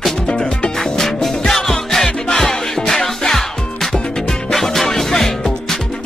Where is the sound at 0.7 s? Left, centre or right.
Centre.